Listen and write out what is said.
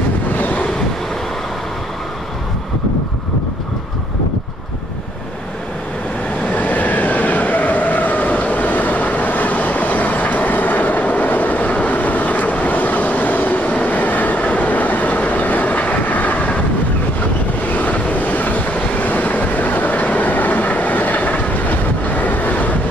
(no speech)